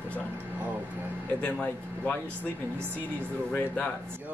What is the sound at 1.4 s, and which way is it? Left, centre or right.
Speech, centre.